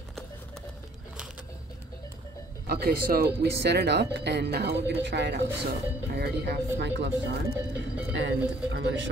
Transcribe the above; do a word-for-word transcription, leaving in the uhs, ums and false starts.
Okay, so we set it up and now we're gonna try it out. So I already have my gloves on and I'm gonna show